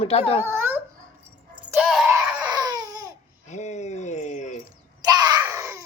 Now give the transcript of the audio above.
Tata. હે.